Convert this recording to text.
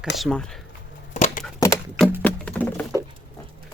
Кошмар.